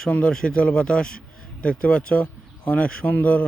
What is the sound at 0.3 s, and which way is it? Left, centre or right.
A man's voice, centre.